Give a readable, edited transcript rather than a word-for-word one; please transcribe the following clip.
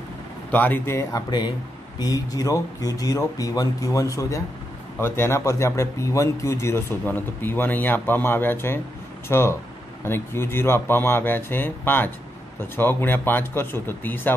તો આ રીતે આપણે P0 Q0 P1 Q1 શોધ્યા. હવે તેના પરથી આપણે P1 Q0 શોધવાનો. તો P1 અહીંયા આપવામાં આવ્યા છે 6 અને Q0 આપવામાં આવ્યા છે 5. તો 6 ગુણ્યા 5 કરશું તો 30.